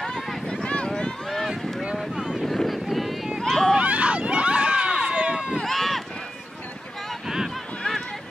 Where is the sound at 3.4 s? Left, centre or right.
Centre.